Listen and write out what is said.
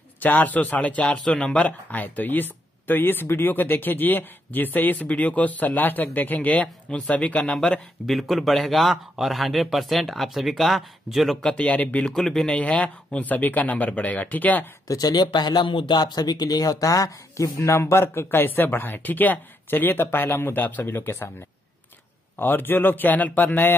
400 450 number आए। तो इस वीडियो को देखिए जी, जिससे इस वीडियो को लास्ट तक देखेंगे उन सभी का नंबर बिल्कुल बढ़ेगा और 100% आप सभी का जो लोग का तैयारी बिल्कुल भी नहीं है उन सभी का नंबर बढ़ेगा। ठीक है, तो चलिए पहला मुद्दा आप सभी के लिए होता है कि नंबर कैसे बढ़ाएं। ठीक है, चलिए तो पहला मुद्दा आप सभी लोग के सामने। और जो लोग चैनल पर नए